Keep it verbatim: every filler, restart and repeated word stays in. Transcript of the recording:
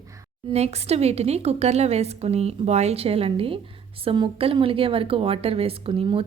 Next వీటిని కుక్కర్లో వేసుకుని బాయిల్ చేయాలండి. సో ముక్కలు ములిగే వరకు వాటర్ వేసుకుని మూత.